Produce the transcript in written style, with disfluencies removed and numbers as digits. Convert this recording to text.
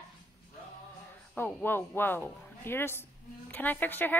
Oh, whoa, whoa. You're just... Can I fix your hair?